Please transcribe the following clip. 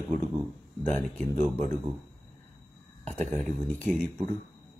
గొడుగు, దాని కిందో బడుగు, అతగాడి ఉనికేదిప్పుడు?